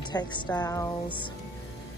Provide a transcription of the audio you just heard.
Textiles.